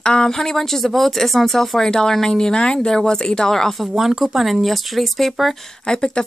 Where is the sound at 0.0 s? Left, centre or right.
Centre.